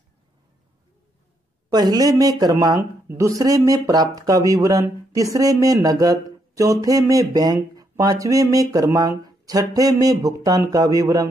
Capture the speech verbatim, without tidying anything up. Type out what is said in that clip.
पहले में क्रमांक, दूसरे में प्राप्त का विवरण, तीसरे में नगद, चौथे में बैंक, पांचवें में क्रमांक, छठे में भुगतान का विवरण।